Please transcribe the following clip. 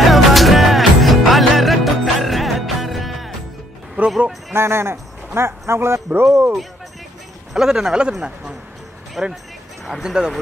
Bro bro அண்ணா அண்ணா அண்ணா அண்ணா நான் உங்களை தான் ப்ரோ. வெள்ளை சட்டை அண்ணா, வெள்ளை சட்டை அண்ணா. வாங்க வரேன், அர்ஜென்ட்டாக.